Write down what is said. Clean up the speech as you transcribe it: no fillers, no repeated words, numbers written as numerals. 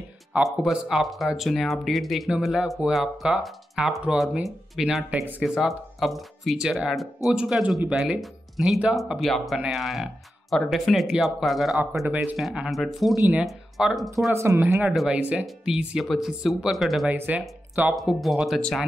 आपको बस आपका जो नया अपडेट देखने को मिला है वो है आपका ऐप ड्रॉअर में बिना टेक्स्ट के साथ अब फीचर ऐड हो चुका है, जो कि पहले नहीं था, अभी आपका नया आया है। और डेफिनेटली आपको अगर आपका डिवाइस में एंड्रॉयड 14 है और थोड़ा सा महंगा डिवाइस है, 30 या 25 से ऊपर का डिवाइस है, तो आपको बहुत अच्छा।